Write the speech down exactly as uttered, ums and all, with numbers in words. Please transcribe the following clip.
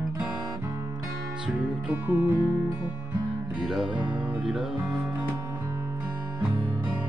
Sur ton cours, Lila, Lila.